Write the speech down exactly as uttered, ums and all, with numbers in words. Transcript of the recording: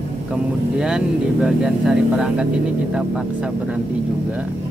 Kemudian di bagian cari perangkat ini kita paksa berhenti juga.